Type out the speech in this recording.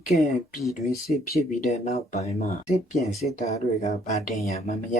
ကန်ပြည်တွင်းစစ်ဖြစ်ပြီးတဲ့နောက်ပိုင်းမှာစစ်ပြန်စစ်သားတွေကဘာဒဏ်ရာမှမရ။